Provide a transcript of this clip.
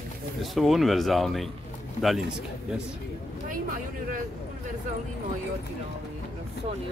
Jesu ovo univerzalni daljinski? Jesu? Pa ima i univerzalni, ima i originalni. Sony.